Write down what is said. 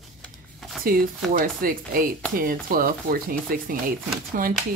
2, 4, 6, 8, 10, 12, 14, 16, 18, 20.